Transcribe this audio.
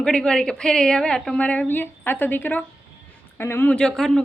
ઘડીક વાર કે ફેરે આવે, આટો મારે આવીએ. આ તો દીકરો અને હું જો ઘરનું.